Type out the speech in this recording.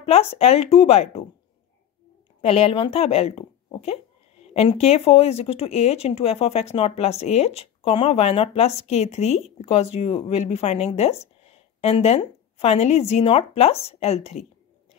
Plus L2 by 2. पहले L1 था, अब L2, okay. And K4 is equal to h into f of x naught plus h, comma y naught plus K3, because you will be finding this, and then finally z naught plus L3.